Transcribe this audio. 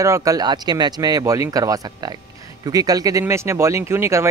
और कल आज के मैच में ये बॉलिंग करवा सकता है, क्योंकि कल के दिन में इसने बॉलिंग क्यों नहीं करवाई।